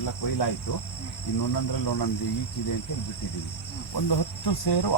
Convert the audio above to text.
ಎಲ್ಲ ಕೊಯ್ಲಾಯಿತು. ಇನ್ನೊಂದೊಂದ್ರಲ್ಲಿ ಒಂದೊಂದು ಈಚಿದೆ ಅಂತ ಹೇಳಿ ಬಿಟ್ಟಿದ್ದೀವಿ. ಒಂದು 10 ಸೇರು.